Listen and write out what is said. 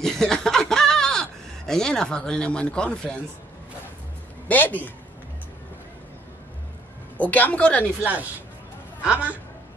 Enyewe inafaa kwenye man conference. Baby. Ukiamka utani flash. Ama?